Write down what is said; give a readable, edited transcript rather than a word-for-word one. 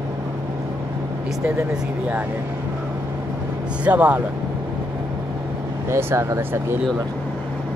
İstediğiniz gibi yani. Size bağlı. Neyse arkadaşlar, geliyorlar.